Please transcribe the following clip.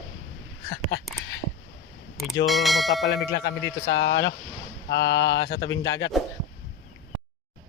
Medyo magpapalamig lang kami dito sa ano, sa tabing dagat.